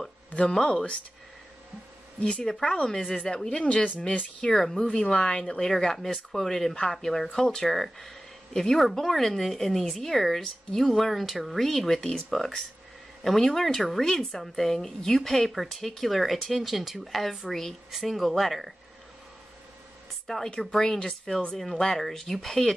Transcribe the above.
The most. You see, the problem is that we didn't just mishear a movie line that later got misquoted in popular culture. If you were born in these years, you learned to read with these books. And when you learn to read something, you pay particular attention to every single letter. It's not like your brain just fills in letters. You pay